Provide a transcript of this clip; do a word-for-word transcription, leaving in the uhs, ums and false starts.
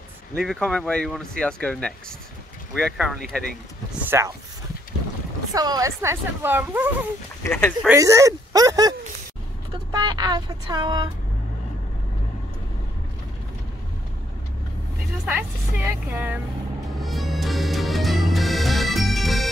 Leave a comment where you want to see us go next. We are currently heading south. So it's nice and warm. Yeah, it's freezing! Goodbye, Eiffel Tower. It was nice to see you again.